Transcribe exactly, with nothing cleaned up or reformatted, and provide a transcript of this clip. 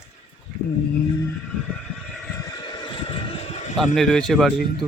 সামনে রয়েছে বাড়ি।